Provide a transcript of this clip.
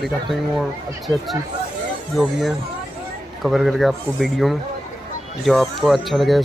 दिखाता हूँ और अच्छी अच्छी जो भी है कवर करके आपको वीडियो में, जो आपको अच्छा लगे।